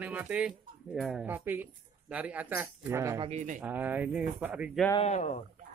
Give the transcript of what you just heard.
Nikmati kopi dari Aceh pada pagi ini. Ini Pak Rizal.